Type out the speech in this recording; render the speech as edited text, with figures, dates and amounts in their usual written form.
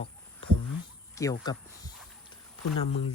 ผมเกี่ยวกับผู้นำเมือง